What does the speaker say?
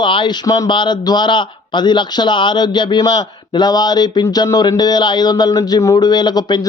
ఆయుష్మాన్ భారత్ ద్వారా 10 లక్షల ఆరోగ్య బీమా, నెలవారీ పింఛన్ను 2500 నుంచి 3000కు పెంచుతారు.